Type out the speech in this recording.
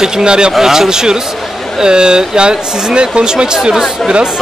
Çekimler yapmaya çalışıyoruz. Yani sizinle konuşmak istiyoruz biraz.